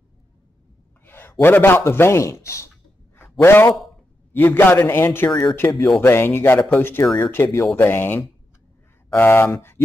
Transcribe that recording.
What about the veins? Well, you've got an anterior tibial vein, you got a posterior tibial vein.